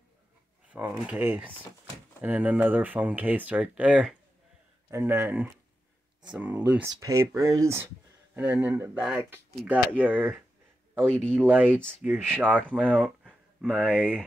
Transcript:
Phone case. And then another phone case right there. And then some loose papers. And then in the back, you got your LED lights, your shock mount, my